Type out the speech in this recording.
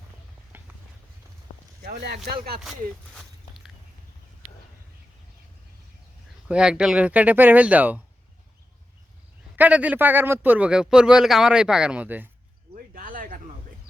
তাহলে এক ডাল কাটছি। এক ডাল কেটে পেরে ফেল দাও। কেটে দিলে পাকার মধ্যে পড়বো, পড়বো হলে আমার ওই পাকার মধ্যে। ওই ডালায় কাটানো হবে।